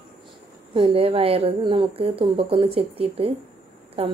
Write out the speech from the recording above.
അതിന്റെ വയറ് നമുക്ക് തുമ്പൊക്കെ ഒന്ന് ചെത്തിയിട്ട്.